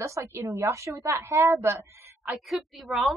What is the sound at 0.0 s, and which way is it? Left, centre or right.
A woman's voice, right.